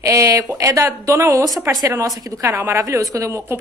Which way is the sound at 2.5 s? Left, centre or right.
Right.